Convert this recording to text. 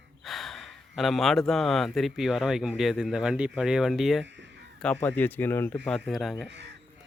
ஆனால் மாடு தான் திருப்பி வர வைக்க முடியாது. இந்த வண்டி பழைய வண்டியை காப்பாற்றி வச்சுக்கணுன்ட்டு பார்த்துக்கிறாங்க.